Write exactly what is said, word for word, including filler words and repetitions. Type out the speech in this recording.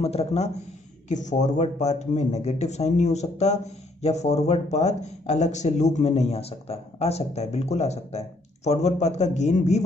मत रखना कि फॉरवर्ड पाथ में नेगेटिव साइन नहीं हो सकता या फॉरवर्ड पाथ अलग से लूप में नहीं आ सकता। आ सकता है, बिल्कुल आ सकता है। फॉरवर्ड पाथ का गेन भी।